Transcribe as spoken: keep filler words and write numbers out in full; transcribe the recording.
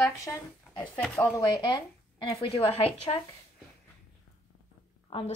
Section, it fits all the way in, and if we do a height check on the